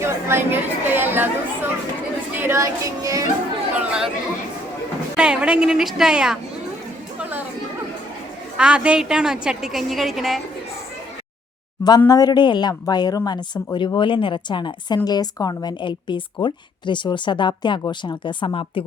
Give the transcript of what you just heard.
ഭയങ്കര ഇഷ്ടമായി. എല്ലാ ദിവസവും ഇത് സ്ഥിരമാക്കി കൊള്ളാമായിരുന്നു. എവിടെ എങ്ങനെയുണ്ട്? ഇഷ്ടായ? ആദ്യമായിട്ടാണോ ചട്ടിക്കഞ്ഞി കഴിക്കണേ? വന്നവരുടെയെല്ലാം വയറും മനസ്സും ഒരുപോലെ നിറച്ചാണ് saint Clare's convent LP school Thrissur ശതാബ്ദി ആഘോഷങ്ങൾക്ക് സമാപ്തി.